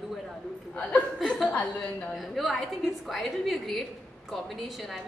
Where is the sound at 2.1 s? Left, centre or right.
Centre.